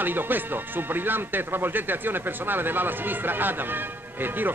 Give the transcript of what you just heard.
Valido questo, su brillante e travolgente azione personale dell'ala sinistra Adam e tiro.